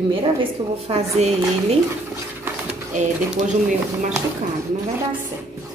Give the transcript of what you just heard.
Primeira vez que eu vou fazer ele depois do meu machucado, mas vai dar certo.